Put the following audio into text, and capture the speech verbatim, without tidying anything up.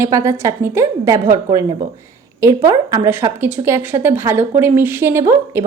পাতার চাটনিতে ব্যবহার করে নেব। এরপর আমরা সব কিছুকে একসাথে ভালো করে মিশিয়ে নেব এবং।